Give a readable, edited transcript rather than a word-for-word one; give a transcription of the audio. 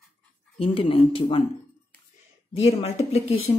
into 91. Their multiplication